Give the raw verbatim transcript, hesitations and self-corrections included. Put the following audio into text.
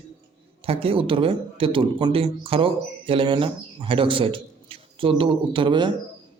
থাকে? উত্তর হবে তেঁতুল। কোনটি ক্ষারক? Aluminium hydroxide. চোদ্দো উত্তর হবে।